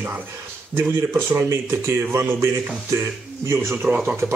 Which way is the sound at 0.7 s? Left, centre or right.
Right.